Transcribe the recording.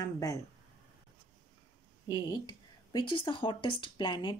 Bell. 8. Which is the hottest planet?